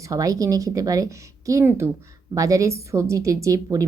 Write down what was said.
সবাই কিনে খেতে পারে। কিন্তু বাজারের সবজিতে যে।